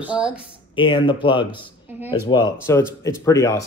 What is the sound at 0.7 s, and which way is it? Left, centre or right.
A man's voice, centre.